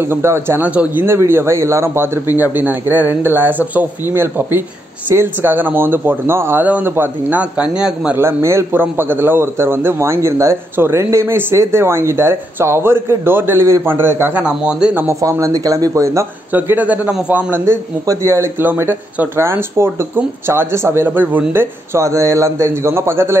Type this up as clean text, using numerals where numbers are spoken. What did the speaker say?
Welcome to our channel. So இந்த வீடியோவை எல்லாரும் பார்த்துருப்பீங்க அப்படின்னு நினைக்கிறேன். ரெண்டு லேசப்ஸோ ஃபீமேல் பப்பி சேல்ஸுக்காக நம்ம வந்து போட்டிருந்தோம். அதை வந்து பார்த்தீங்கன்னா கன்னியாகுமரியில் மேல்புறம் பக்கத்தில் ஒருத்தர் வந்து வாங்கியிருந்தார். ஸோ ரெண்டையுமே சேர்த்தே வாங்கிட்டார். ஸோ அவருக்கு டோர் டெலிவரி பண்ணுறதுக்காக நம்ம வந்து நம்ம ஃபார்ம்லேருந்து கிளம்பி போயிருந்தோம். ஸோ கிட்டத்தட்ட நம்ம ஃபார்ம்லேருந்து 37 கிலோமீட்டர். ஸோ டிரான்ஸ்போர்ட்டுக்கும் சார்ஜஸ் அவைலபிள் உண்டு. ஸோ அதை எல்லாம் தெரிஞ்சுக்கோங்க. பக்கத்தில்.